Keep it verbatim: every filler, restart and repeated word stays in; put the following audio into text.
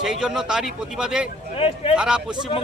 সেই জন্য তারই প্রতিবাদে সারা পশ্চিমবঙ্গ।